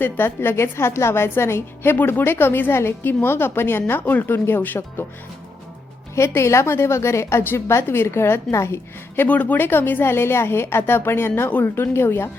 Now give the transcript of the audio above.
येतात, लगेच हात लावायचा नाही. हे बुडबुडे कमी झाले की मग आपण यांना उलटून घेऊ शकतो. हे तेलामध्ये वगैरे अजिबात विरघळत नाही. हे बुडबुडे कमी झालेले आहे. आता आपण यांना उलटून घेऊया.